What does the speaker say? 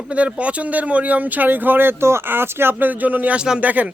আপনাদের পছন্দের মরিয়ম শাড়ি ঘরে। তো আজকে আপনাদের জন্য নিয়ে আসলাম, দেখেন।